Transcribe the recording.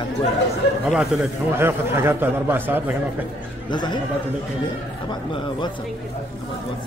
ابعته لك، هو حياخذ حاجات بتاعت 4 ساعات لكن okay. ده صحيح؟ ابعته لك. ابعت واتساب، ابعت واتساب.